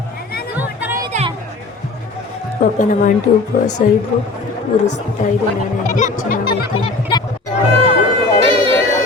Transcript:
ಪಾಪ ನಮ್ಮ ಆಂಟಿ ಉಪವಾಸ ಇದ್ದರು, ಉರಿಸ್ತಾ ಇದ್ದೆ ನಾನೇ, ಹಂಗೆ ಚೆನ್ನಾಗೈತೆ ಅಂತ.